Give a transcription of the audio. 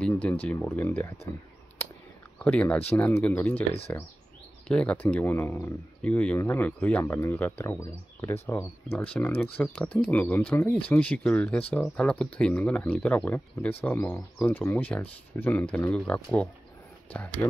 노린재인지 모르겠는데 하여튼 허리가 날씬한 그 노린재가 있어요. 걔 같은 경우는 이거 영향을 거의 안 받는 것 같더라고요. 그래서 날씬한 녀석 같은 경우는 엄청나게 증식을 해서 달라붙어 있는 건 아니더라고요. 그래서 뭐 그건 좀 무시할 수준은 되는 것 같고, 자,